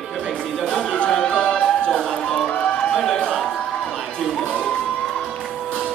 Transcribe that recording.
佢平時就中意唱歌、做運動、去旅行同埋跳舞。